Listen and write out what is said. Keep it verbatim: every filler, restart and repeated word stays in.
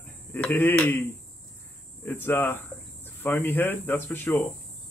Hey, it's, uh, it's a foamy head, that's for sure.